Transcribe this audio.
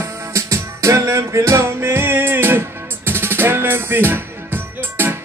LMP love me. LMP.